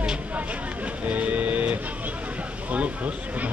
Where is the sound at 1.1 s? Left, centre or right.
Right.